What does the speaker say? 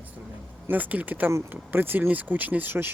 Наскільки там прицільність, кучність, що ще?